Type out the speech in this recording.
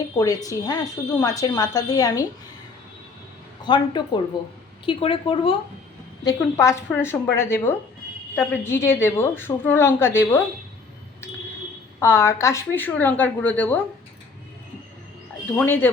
করেছি। হ্যাঁ, শুধু মাছের মাথা দিয়ে আমি ঘন্ট করব। কি করে করব দেখুন, পাঁচ ফোড়ন সোমবারা দেব, তারপরে জিরে দেব, শুকনো লঙ্কা দেব, আর কাশ্মীর শুকনো লঙ্কার গুঁড়ো দেবো, ধনে দেবো।